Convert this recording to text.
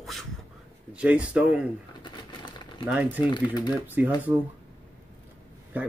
Jay Stone, 19 featuring Nipsey Hussle.